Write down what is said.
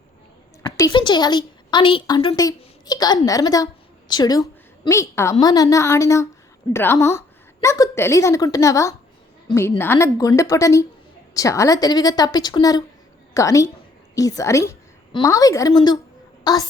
Tiffin చేయాలి అని అంటుంటే ఇక నర్మద, చూడు మీ అమ్మ నాన్న ఆడిన డ్రామా నాకు తెలియదు అనుకుంటున్నావా? మీ నాన్న గుండెపోటని చాలా తెలివిగా తప్పించుకున్నారు. కానీ ఈసారి మావయ్య గారి ముందు ఆ